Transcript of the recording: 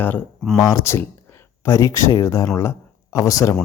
മാർച്ചിൽ പരീക്ഷ എഴുതാനുള്ള അവസരമുണ്ട്.